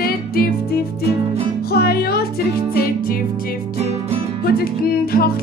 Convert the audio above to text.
Див див див. Хоёул зэрэгцээ див див див. Хөзөлтөн.